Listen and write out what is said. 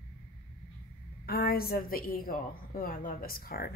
Eyes of the Eagle. Oh, I love this card.